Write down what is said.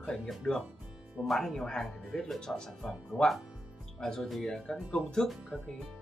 Khởi nghiệp được, muốn bán được nhiều hàng thì phải biết lựa chọn sản phẩm, đúng không ạ? Rồi thì các cái công thức, các cái.